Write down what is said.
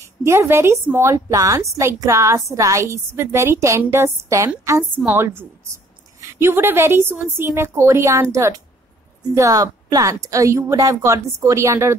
They are very small plants like grass, rice, with very tender stem and small roots. You would have very soon seen a coriander plant. You would have got this coriander.